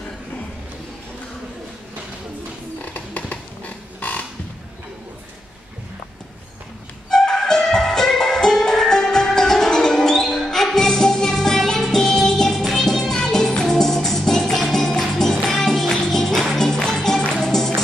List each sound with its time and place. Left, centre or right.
2.8 s music: left
7.1 s music: centre